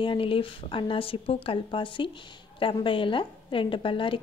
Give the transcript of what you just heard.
Biryani leaf, அன்னாசிப்பூ, கல்பாசி, ரம்ப இலை, 2 பல்லாரி.